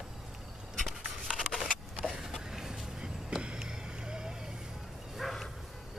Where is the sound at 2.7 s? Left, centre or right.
Right.